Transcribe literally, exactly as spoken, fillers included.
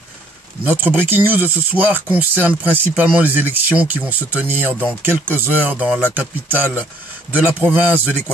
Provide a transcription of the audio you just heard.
Notre breaking news de ce soir concerne principalement les élections qui vont se tenir dans quelques heures dans la capitale de la province de l'Équateur.